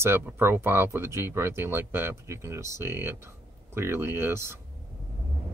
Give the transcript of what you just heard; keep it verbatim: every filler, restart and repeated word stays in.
Set up a profile for the Jeep or anything like that, but you can just see it clearly is.